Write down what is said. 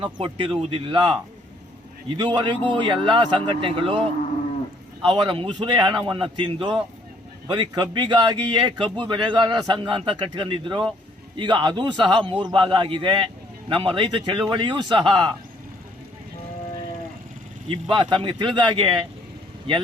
ಕೊಟ್ಟಿರುವುದಿಲ್ಲ. ಇದುವರೆಗೂ ಎಲ್ಲ ಸಂಘಟನೆಗಳು ಅವರ ಮುಸುರೆ ಹಣವನ್ನು ತಿಂದು ಬರೀ ಕಬ್ಬಿಗಾಗಿಯೇ ಕಬ್ಬು ಬೆಳೆಗಾರರ ಸಂಘ ಅಂತ ಕಟ್ಕೊಂಡಿದ್ರು. ಈಗ ಅದೂ ಸಹ ಮೂರು ಭಾಗ ಆಗಿದೆ. ನಮ್ಮ ರೈತ ಚಳುವಳಿಯೂ ಸಹ ತಮಗೆ ತಿಳಿದಾಗೆ.